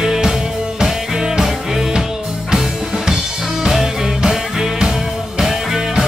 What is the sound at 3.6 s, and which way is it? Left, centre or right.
Music, centre.